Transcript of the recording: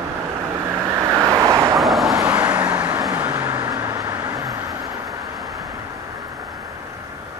(no speech)